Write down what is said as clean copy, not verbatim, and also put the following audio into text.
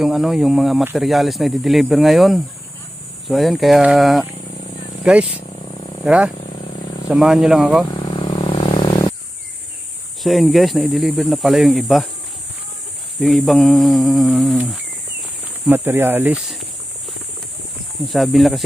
Yung ano, yung mga materyales na i-deliver ngayon. So ayun, kaya guys, tara, samahan nyo lang ako. So ayun guys, na-deliver na pala yung iba. Yung ibang materyales. Yung sabi nila kasi.